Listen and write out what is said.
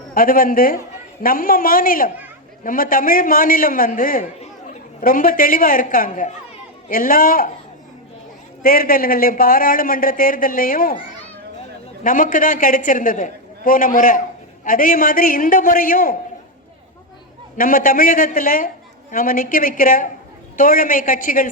அது வந்து நம்ம மாநிலம், நம்ம தமிழ் மாநிலம் வந்து ரொம்ப தெளிவாக இருக்காங்க. எல்லா தேர்தல்கள்லையும், பாராளுமன்ற தேர்தல்லையும் நமக்கு தான் கிடைச்சிருந்தது போன முறை. அதே மாதிரி இந்த முறையும் நம்ம தமிழகத்தில் நாம நிற்க வைக்கிற தோழமை கட்சிகள்.